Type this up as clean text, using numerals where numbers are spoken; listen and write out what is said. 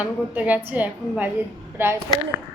স্নান করতে গেছে, এখন বাজে প্রায় পৌনে।